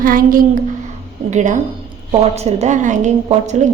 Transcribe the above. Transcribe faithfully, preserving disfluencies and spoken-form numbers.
Hanging ಗಿಡ pats ಇರುತ್ತೆ, hanging ಪಾಟ್ಸಲ್ಲಿ.